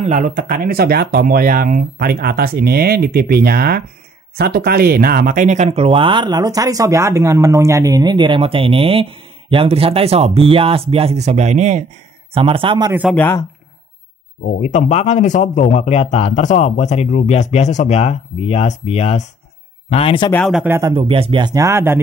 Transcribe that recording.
Lalu tekan ini sob ya, tombol yang paling atas ini di TV-nya satu kali. Nah, maka ini akan keluar. Lalu cari sob ya dengan menunya ini di remote-nya ini yang tulisan tadi sob, bias itu sob ya. Ini samar-samar nih sob ya. Oh, hitam banget ini sob tuh, nggak kelihatan. Ntar sob, gua cari dulu bias-biasnya sob ya. Bias. Nah, ini sob ya, udah kelihatan tuh bias-biasnya. Dan di